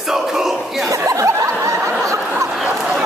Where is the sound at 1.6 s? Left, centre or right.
Right.